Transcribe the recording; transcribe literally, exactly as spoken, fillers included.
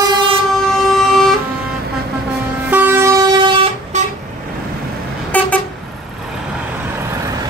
(no speech)